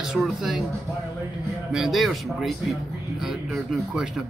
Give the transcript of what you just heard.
Sort of thing. Man, they are some great people. There's no question.